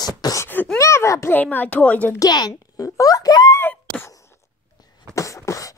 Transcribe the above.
Never play my toys again. Okay.